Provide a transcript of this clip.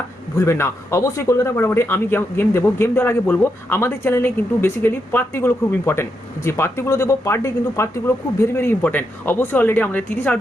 ভুলবেন না। অবশ্যই কলকাতা ফটাফটে আমি গেম দেবো। গেম দেওয়ার আগে বলবো, আমাদের চ্যানেলে কিন্তু বেসিক্যালি পাত্তিগুলো খুব ইম্পর্টেন্ট। যে পাত্তিগুলো দেবো পার ডে, কিন্তু পাত্তিগুলো খুব very very important. অবশ্যই অলরেডি আমাদের 30।